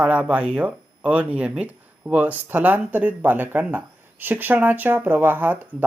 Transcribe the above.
शाळाबाह्य, अनियमित व स्थलांतरित बालकांना शिक्षणाच्या प्रवाहात.